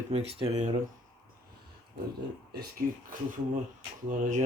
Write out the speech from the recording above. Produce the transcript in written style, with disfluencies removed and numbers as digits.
Etmek istemiyorum. O yüzden eski kılıfımı kullanacağım.